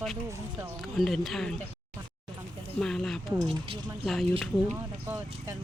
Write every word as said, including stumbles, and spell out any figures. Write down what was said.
ก็ลูกทั้งสอง ก่อนเดินทาง มาลาปู่ ลา YouTube แล้วก็การ